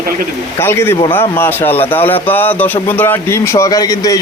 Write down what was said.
কালকে দিব না, মাশাআল্লাহ। তাহলে আপনার দর্শক বন্ধুরা ডিম সহকারে কিন্তু এই।